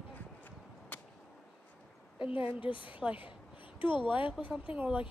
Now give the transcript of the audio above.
And then just like do a layup or something, or like.